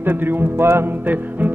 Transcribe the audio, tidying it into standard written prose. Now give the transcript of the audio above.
Triunfante.